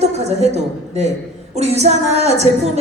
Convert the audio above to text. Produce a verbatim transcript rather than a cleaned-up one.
해독하죠, 해독. 네. 우리 유사나 제품.